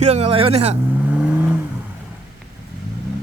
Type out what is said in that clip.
เครื่องอะไรวะเนี่ย